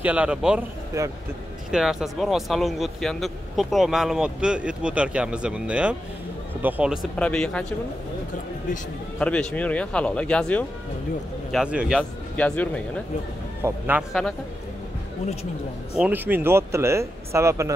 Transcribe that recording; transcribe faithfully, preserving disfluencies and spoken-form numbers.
Tikkalari bor, ikkita narsasi bor. Hozir salonga o'tganda ko'proq ma'lumotni aytib o'tar ekanmiz bunda ham. Xudo xohlasa, пробег i qancha buni? Qirq besh ming. Qirq besh ming yurgan, halol. Gazi yo'q? Yo'q. Gazi yo'q, gaz gaz yurmagan, a? Yo'q. Xo'p, narxi qanaqa? O'n uch ming deyapmiz. O'n uch ming deyaptilar. Sababini.